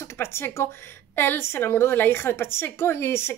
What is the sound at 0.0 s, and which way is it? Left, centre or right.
Speech, left.